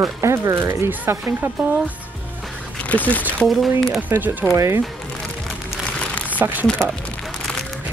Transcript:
Forever, these suction cup balls. This is totally a fidget toy. Suction cup.